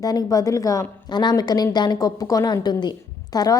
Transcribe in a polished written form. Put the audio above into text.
దానికి బదులుగా అనామిక నేను దానికి ఒప్పుకోను అంటుంది. తర్వాత.